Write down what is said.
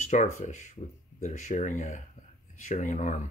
Starfish that are sharing an arm.